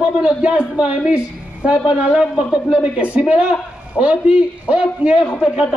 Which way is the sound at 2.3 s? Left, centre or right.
Centre.